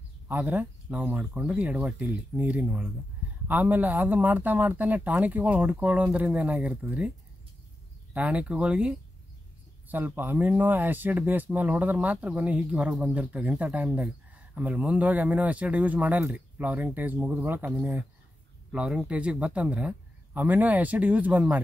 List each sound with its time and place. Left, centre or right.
0.3 s speech: right
8.1 s speech: centre
9.8 s speech: right
18.7 s speech: centre